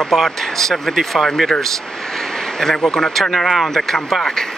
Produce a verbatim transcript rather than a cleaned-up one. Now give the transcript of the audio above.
About seventy-five meters, and then we're gonna turn around and come back.